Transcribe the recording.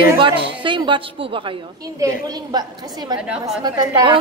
Same batch po ba kayo? Hindi, huling ba? Kasi mas matanda.